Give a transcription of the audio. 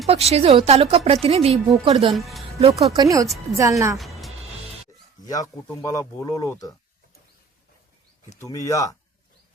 दीपक शेजोळ, तालुका प्रतिनिधी, भोकरदन, लोकहक्क न्यूज, जालना. या कुटुंबाला बोलवलं होतं की तुम्ही या.